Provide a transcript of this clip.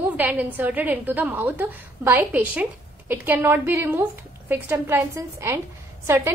And inserted into the mouth by patient. It cannot be removed, fixed appliances, and certain